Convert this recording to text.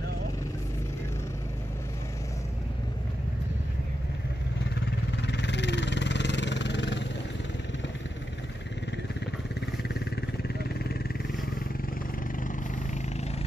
(no speech)